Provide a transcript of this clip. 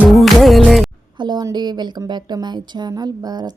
నువ్వేలే. హలో అండి, welcome back to my channel Bharat.